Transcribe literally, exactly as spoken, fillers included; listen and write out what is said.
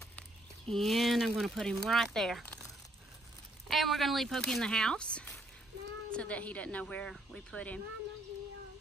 And I'm gonna put him right there. And we're gonna leave Pokey in the house so that he doesn't know where we put him.